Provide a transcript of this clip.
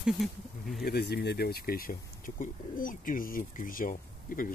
Это зимняя белочка еще. Такой, ой, ты зубки взял. И побежал.